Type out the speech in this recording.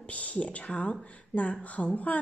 撇长，那横画。